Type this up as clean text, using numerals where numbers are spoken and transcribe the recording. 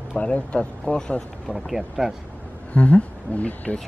Para estas cosas por aquí atrás. Bonito.